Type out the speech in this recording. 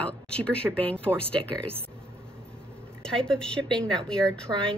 Cheaper shipping for stickers. Type of shipping that we are trying